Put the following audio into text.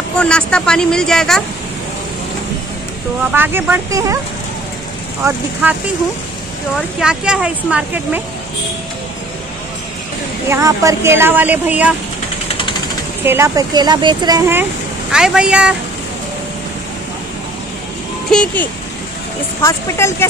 आपको नाश्ता पानी मिल जाएगा। तो अब आगे बढ़ते हैं और दिखाती हूँ कि और क्या क्या है इस मार्केट में। यहाँ पर केला वाले भैया ठेला पे केला बेच रहे हैं। आए भैया, ठीक ही इस हॉस्पिटल के।